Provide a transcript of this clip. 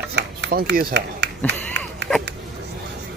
Sounds funky as hell.